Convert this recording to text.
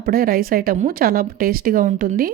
అప్పుడే rice item చాలా టేస్టీగా ఉంటుంది.